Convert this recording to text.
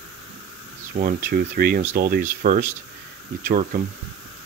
It's 1, 2, 3. You install these first. You torque them.